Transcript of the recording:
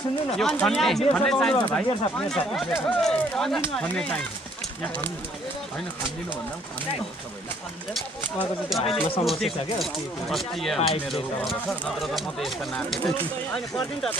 यो खन्ने चाहिन्छ भाइ, खन्ने चाहिन्छ। यहाँ खन्नु होइन, खनिदिनु भन्दा पनि खन्ने हो सबैले। उहाँको चाहिँ त्यो हातमा समस्या छ क्या अस्ति। अस्ति यहाँ मेरो भएको छ, नत्र त म त यस्ता नाथे।